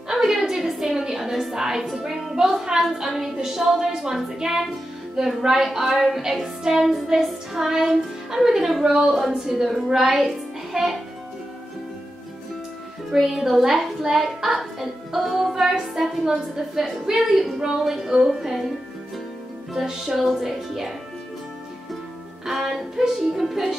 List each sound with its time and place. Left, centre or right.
0.1 s music: centre
2.0 s a sound: centre
2.8 s a woman's voice: centre
8.8 s a woman's voice: centre
10.2 s music: centre
13.1 s a woman's voice: centre
14.2 s music: centre
15.7 s a woman's voice: centre
19.7 s a woman's voice: centre
22.5 s a woman's voice: centre